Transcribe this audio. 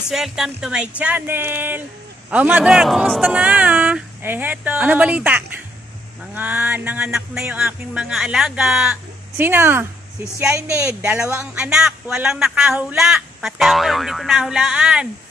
Welcome to my channel. Oh, mother, kumusta na? Eh, heto. Ano balita? Mga nanganak na yung aking mga alaga. Sino? Si Shiny, dalawang anak, walang nakahula. Pati ako hindi ko nahulaan.